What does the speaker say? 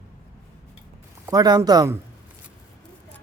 কয়টা আনতাম?